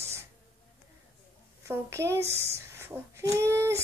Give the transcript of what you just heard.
Focus, focus.